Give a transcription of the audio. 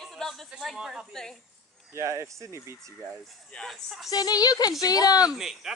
About this leg bird thing. Yeah, if Sydney beats you guys. Yeah. Sydney, you can beat him.